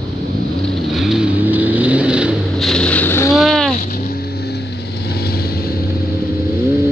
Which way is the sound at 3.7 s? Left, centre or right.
Left.